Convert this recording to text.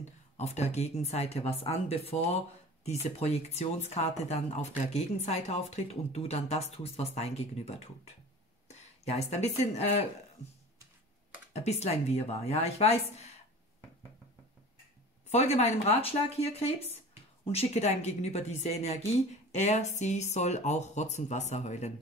auf der Gegenseite was an, bevor diese Projektionskarte dann auf der Gegenseite auftritt und du dann das tust, was dein Gegenüber tut. Ja, ist ein bisschen ein Wirrwarr. Ja, ich weiß. Folge meinem Ratschlag hier, Krebs, und schicke deinem Gegenüber diese Energie. Er, sie soll auch Rotz und Wasser heulen.